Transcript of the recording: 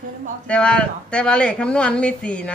แต่ว่าเลขคำนวณมีสี่นะ